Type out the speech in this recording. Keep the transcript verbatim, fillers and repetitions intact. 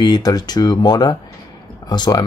thirty-two model. Uh, so I'm